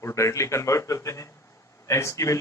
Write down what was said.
और directly convert करते हैं। X की वैल्यू।